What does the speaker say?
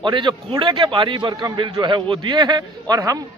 और ये जो कूड़े के भारी भरकम बिल जो है वो दिए हैं। और हम